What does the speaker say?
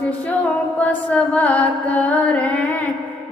शों पर सवार करें।